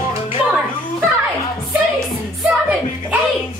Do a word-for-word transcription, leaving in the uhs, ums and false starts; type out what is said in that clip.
Four, five, six, seven, eight.